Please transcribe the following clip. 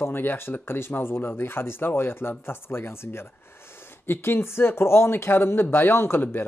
Onaga yaxshilik qilish mavzularidagi hadislar, oyatlarni tasdiqlagan singari. Ikkinchisi, Qur'oni Karimni bayon qilib beradi.